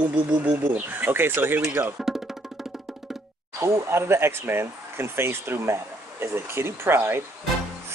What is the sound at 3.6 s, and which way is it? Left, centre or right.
Speech, right.